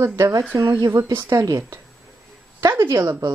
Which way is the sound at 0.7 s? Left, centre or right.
Right.